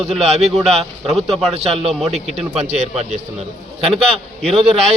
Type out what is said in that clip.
రోజుల్లో అవి కూడా ప్రభుత్వ పాఠశాలలో మోడీ కిట్ను పంచే ఏర్పాటు చేస్తున్నారు. కనుక ఈరోజు.